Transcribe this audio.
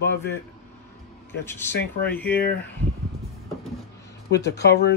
Above it, got your sink right here with the covers.